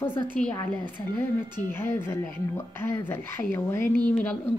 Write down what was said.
على سلامة هذا الحيوان من الانقراض.